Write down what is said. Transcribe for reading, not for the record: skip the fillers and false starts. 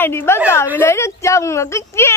Thì bao giờ mới lấy được chồng là cái chị.